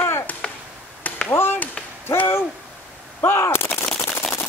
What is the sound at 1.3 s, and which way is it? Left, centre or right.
Gunshot, left.